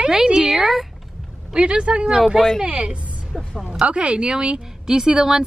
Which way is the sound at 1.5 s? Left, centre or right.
Right.